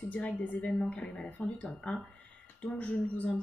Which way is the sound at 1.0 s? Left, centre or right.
Centre.